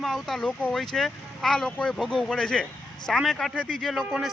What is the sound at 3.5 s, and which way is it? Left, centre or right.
Speech, centre.